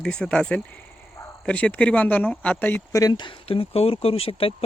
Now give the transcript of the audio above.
दिसत असेल. तर शेतकरी बांधवांनो, आता इथपर्यंत तुम्ही कवर करू शकतायत.